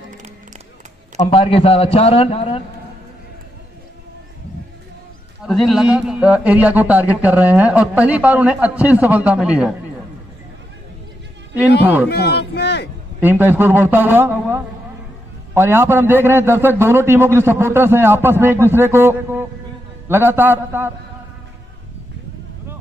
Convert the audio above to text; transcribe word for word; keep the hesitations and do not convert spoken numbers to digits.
Umpire के इशारा चार रन। एरिया को टारगेट कर रहे हैं और पहली बार उन्हें अच्छी सफलता मिली है। तीन फोर, टीम का स्कोर बढ़ता हुआ। और यहां पर हम देख रहे हैं दर्शक दोनों टीमों के जो सपोर्टर्स हैं आपस में एक दूसरे को लगातार।